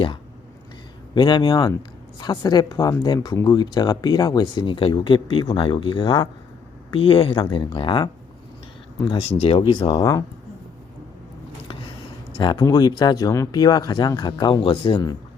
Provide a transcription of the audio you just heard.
야. 왜냐면 사슬에 포함된 분극입자가 B라고 했으니까 요게 B구나. 여기가 B에 해당되는 거야. 그럼 다시 이제 여기서 자, 분극입자 중 B와 가장 가까운 것은